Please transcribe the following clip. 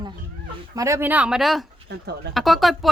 มาเด้อพี่น้องมาเด้อ ตั้งโถแล้ว อ่ะก้อยก้อยป.